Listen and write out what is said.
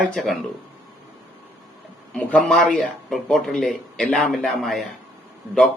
കണ്ടു. മുഖം മാറിയ റിപ്പോർട്ടറിലെ എല്ലാമെല്ലാമായ.